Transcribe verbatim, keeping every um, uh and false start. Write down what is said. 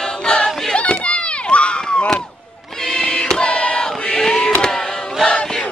Love you. Come on. We will, we will love you.